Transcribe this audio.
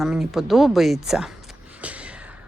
Мені подобається.